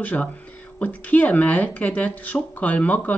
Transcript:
Ott kiemelkedett sokkal magasabb.